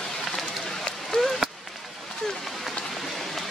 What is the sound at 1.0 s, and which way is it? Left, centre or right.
Chop, centre.